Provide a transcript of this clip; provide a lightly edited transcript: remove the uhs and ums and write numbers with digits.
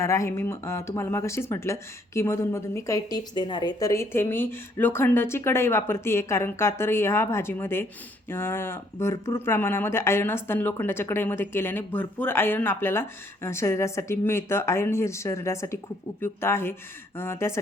आहे. मी तुम्हाला मगाशीच म्हटलं की मधून मधून मी काही टिप्स देणार आहे. तर इथे मी लोखंडाची कढई वापरते आहे, कारण का तर ह्या भाजीमध्ये भरपूर प्रमाणामध्ये आयर्न असतं आणि लोखंडाच्या कढईमध्ये केल्याने भरपूर आयर्न आपल्याला शरीरासाठी मिळतं. आयर्न हे शरीरासाठी खूप उपयुक्त आहे. त्यासाठी.